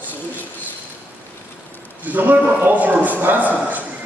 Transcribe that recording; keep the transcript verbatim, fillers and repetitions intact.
Solutions. To deliver ultra-responsive experiences,